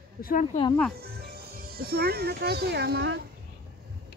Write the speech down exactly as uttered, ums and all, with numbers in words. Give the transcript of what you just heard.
Usuan ko ama. Usuan na kai ko ama.